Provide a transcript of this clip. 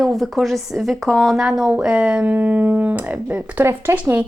Wykonaną, które wcześniej.